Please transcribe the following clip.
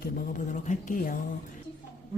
먹어보도록 할게요.